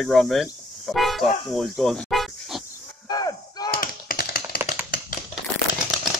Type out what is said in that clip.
Run, man. Fuck all these guys.